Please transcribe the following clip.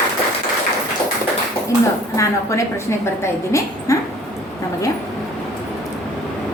ಇನ್ನು ನಾನು ಕೊನೆ ಪ್ರಶ್ನೆಗೆ ಬರ್ತಾ ಇದ್ದೀನಿ. ನಮಗೆ.